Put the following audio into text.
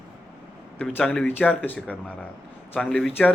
तुम्ही चांगले विचार कसे करणार आहात? चांगले विचार.